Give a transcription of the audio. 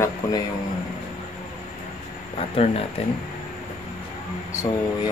Ko na yung pattern natin. So,